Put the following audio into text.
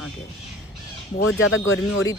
के। बहुत ज़्यादा गर्मी हो रही।